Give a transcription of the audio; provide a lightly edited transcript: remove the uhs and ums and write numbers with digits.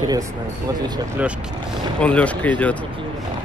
Интересная, в отличие от Лёшки. Вон Лёшка идет.